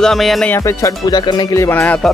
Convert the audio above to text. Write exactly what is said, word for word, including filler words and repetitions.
मैया ने यहाँ पे छठ पूजा करने के लिए बनाया था।